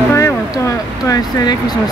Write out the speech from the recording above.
Pa evo, to je sve, rekli smo.